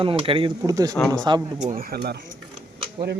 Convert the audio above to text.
நமக்கு கிடைக்கிறது கொடுத்து வச்சு சாப்பிட்டு போங்க எல்லாரும். ஒரே.